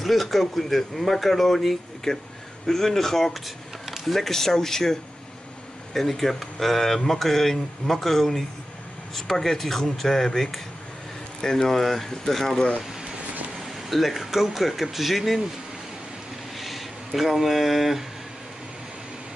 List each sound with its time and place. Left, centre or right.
0.0 s speech: centre
5.9 s speech: centre
11.7 s speech: centre
12.5 s speech: left
13.6 s speech: centre
16.5 s speech: centre